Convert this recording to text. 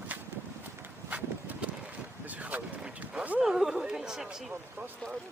Het is een grote, moet je vasthouden. Oeh, ben je sexy. Hand vasthouden.